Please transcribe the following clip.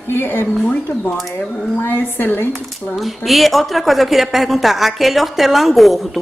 E é muito bom, é uma excelente planta. E outra coisa eu queria perguntar, aquele hortelã gordo,